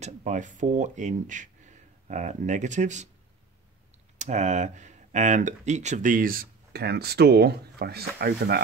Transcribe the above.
By 4 inch negatives, and each of these can store, if I open that